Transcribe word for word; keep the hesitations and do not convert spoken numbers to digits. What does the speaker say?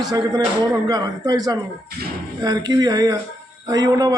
سنگت نے بہت ہنگارا دتا سی سانوں، ایتکی وی آئے آ۔ اسیں اوہناں۔